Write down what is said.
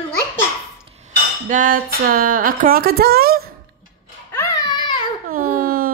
What that? That's a crocodile? Oh.